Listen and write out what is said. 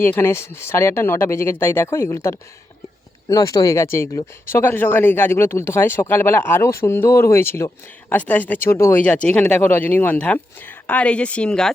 এখানে 8:30 9টা বেজে গেছে, তাই দেখো এগুলো তার নষ্ট হয়ে গেছে। এগুলো সকাল সকাল এই গাছগুলো তুলতে হয়। সকালবেলা আরও সুন্দর হয়েছিল, আস্তে আস্তে ছোটো হয়ে যাচ্ছে। এখানে দেখো রজনীগন্ধা, আর এই যে সিম গাছ।